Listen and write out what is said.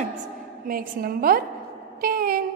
Makes number 10.